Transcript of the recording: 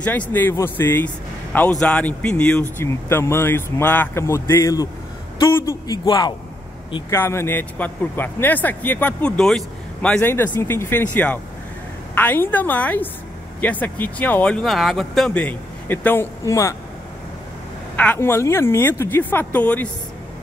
Já ensinei vocês a usarem pneus de tamanhos, marca, modelo, tudo igual em caminhonete 4x4. Nessa aqui é 4x2, mas ainda assim tem diferencial. Ainda mais que essa aqui tinha óleo na água também. Então, um alinhamento de fatores.